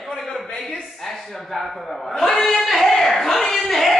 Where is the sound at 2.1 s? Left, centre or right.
Centre.